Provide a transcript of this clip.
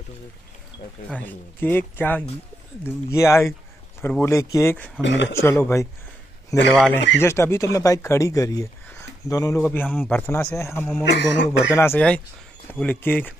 Cake क्या ये आए फिर बोले केक, हमने कहा चलो भाई दिलवा लें। जस्ट अभी तो हमने बाइक खड़ी करी है, दोनों लोग अभी हम भरथना से आए, हम दोनों लोग भरथना से आए, तो बोले केक।